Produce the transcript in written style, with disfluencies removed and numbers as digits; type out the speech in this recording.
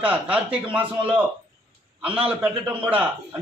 కార్తీక మాసంలో అన్నాలు పెట్టడం కూడా.